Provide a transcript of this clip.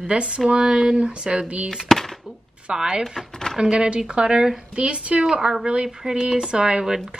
This one, so these five I'm gonna declutter. These two are really pretty, so I would